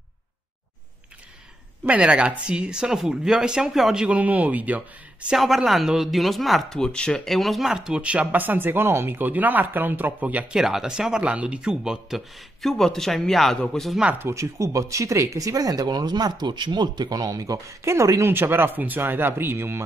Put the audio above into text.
Bene ragazzi, sono Fulvio e siamo qui oggi con un nuovo video. Stiamo parlando di uno smartwatch, e uno smartwatch abbastanza economico, di una marca non troppo chiacchierata. Stiamo parlando di Cubot. Cubot ci ha inviato questo smartwatch, il Cubot C3, che si presenta con uno smartwatch molto economico, che non rinuncia però a funzionalità premium.